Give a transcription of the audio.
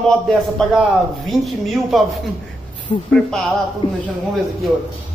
Moto dessa, pagar 20 mil pra preparar tudo mexendo. Vamos ver isso aqui, ó.